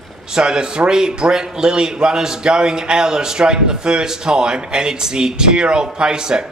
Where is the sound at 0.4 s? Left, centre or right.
Centre.